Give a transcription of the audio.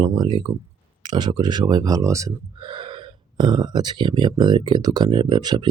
আসসালামু আলাইকুম। আশা করি সবাই ভালো আছেন। আজকে আমি আপনাদেরকে দোকানের ব্যবসা।